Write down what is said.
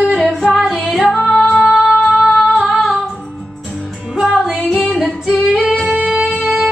Have had it all, rolling in the deep.